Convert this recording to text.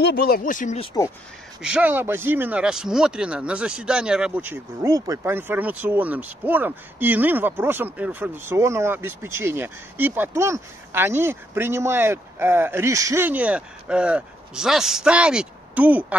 Было 8 листов. Жалоба Зимина рассмотрена на заседании рабочей группы по информационным спорам и иным вопросам информационного обеспечения. И потом они принимают решение заставить ту